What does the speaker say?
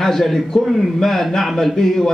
حاجة لكل ما نعمل به.